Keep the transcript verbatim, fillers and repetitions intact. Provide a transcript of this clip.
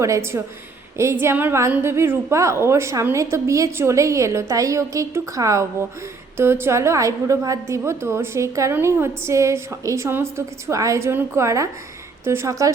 করেছো। এই যে আমার বান্ধবী রূপা, ওর সামনে তো বিয়ে চলেই এলো, তাই ওকে একটু খাওয়াবো। তো চলো আইবুড়ো ভাত দিব, তো সেই কারণেই হচ্ছে এই সমস্ত কিছু আয়োজন করা। তো সকাল।